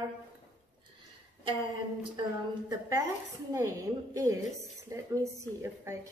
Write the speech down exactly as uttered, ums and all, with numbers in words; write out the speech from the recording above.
And um, the bag's name is, let me see if I